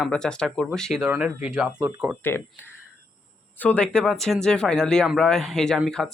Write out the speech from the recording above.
আমরা চেষ্টা করব সেই ধরনের ভিডিও আপলোড করতে। সো দেখতে পাচ্ছেন যে ফাইনালি আমরা এই যে আমি খাচ্ছি।